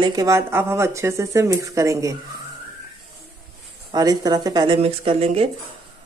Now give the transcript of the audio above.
के बाद अब हम अच्छे से इसे मिक्स करेंगे और इस तरह से पहले मिक्स कर लेंगे।